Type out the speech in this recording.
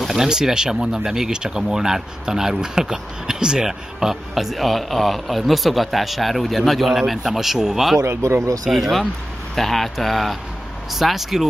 Hát nem szívesen mondom, de mégiscsak a Molnár tanár úrnak a noszogatására, ugye nagyon lementem a sóval. Forralt boromról. Így van, tehát 100 kg.